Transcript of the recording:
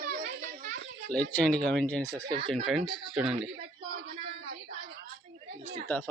Like చేయండి, comment చేయండి, subscribe చేయండి ఫ్రెండ్స్. చూడండి, సీతాఫలం.